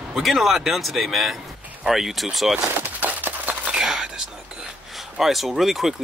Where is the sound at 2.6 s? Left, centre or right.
Right.